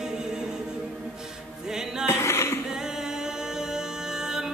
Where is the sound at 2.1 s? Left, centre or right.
Left.